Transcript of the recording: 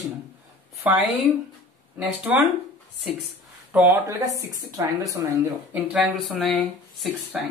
5, next one 6. Total గా 6 triangles ఉన్నాయి. ఇందులో ఎన్ని ట్రయాంగిల్స్ ఉన్నాయి? 6 ట్రయాంగిల్స్.